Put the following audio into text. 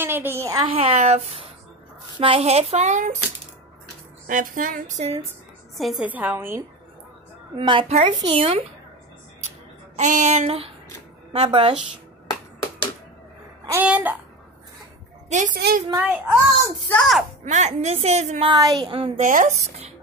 Vanity, I have my headphones, my pumpkins, since it's Halloween, my perfume, and my brush. And this is my, oh, stop! This is my desk.